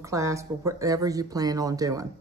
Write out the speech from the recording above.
Clasp or whatever you plan on doing.